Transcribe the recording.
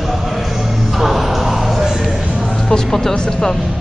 Se fosses para o teu acertado.